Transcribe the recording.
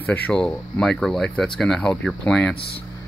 Beneficial microlife that's going to help your plants.